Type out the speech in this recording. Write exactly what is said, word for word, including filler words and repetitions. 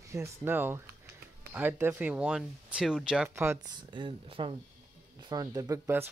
Yes, no. I definitely won two jackpots in from from the Big Bass.